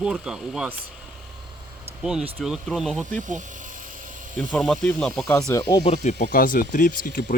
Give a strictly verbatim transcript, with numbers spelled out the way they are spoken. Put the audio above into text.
Приборка у вас повністю електронного типу, інформативна, показує оберти, показує trip, скільки.